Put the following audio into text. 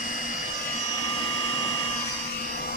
(no speech)